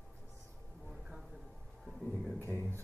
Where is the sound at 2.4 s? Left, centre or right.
Left.